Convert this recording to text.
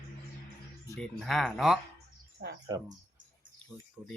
เด่น 5เนาะ ค่ะ ครับ ตัวเด่น